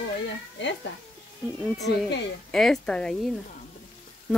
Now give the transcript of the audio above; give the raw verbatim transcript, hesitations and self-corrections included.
Esta. Sí, esta gallina. No.